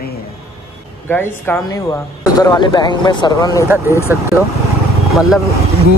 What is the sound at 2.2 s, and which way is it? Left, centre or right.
Speech, centre.